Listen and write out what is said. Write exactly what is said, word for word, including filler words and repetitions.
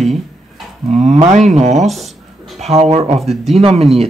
Minus power of the denominator.